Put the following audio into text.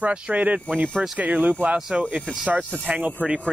Frustrated when you first get your looplasso if it starts to tangle pretty